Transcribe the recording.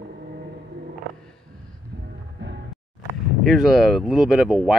Here's a little bit of a